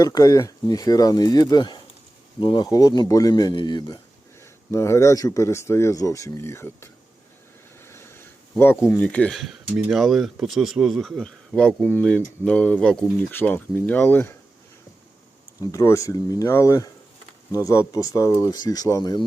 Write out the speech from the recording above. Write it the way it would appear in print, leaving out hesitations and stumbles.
Фиркає, ніхера не їде, но на холодну більш-менш їде. На гарячу перестає зовсім їхати. Вакуумники міняли, подсос воздуха, на вакуумник шланг міняли, дросель міняли, назад поставили всі шланги.